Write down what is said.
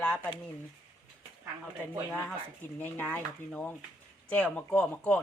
ร้าปลานิล เอาแต่เนื้อ เฮาสิกินง่ายๆ ค่ะพี่น้อง แจ่วมะกอก มะกอก